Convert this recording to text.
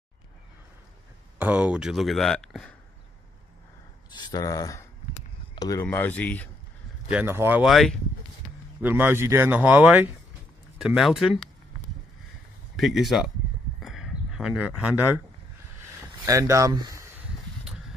Oh, would you look at that? Just done a little mosey down the highway. Little mosey down the highway to Melton. Pick this up. Hundo. And